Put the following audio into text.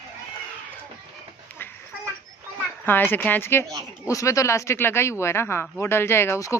हाँ ऐसे खींच के, उसमें तो इलास्टिक लगा ही हुआ है ना, हाँ वो डल जाएगा, उसको।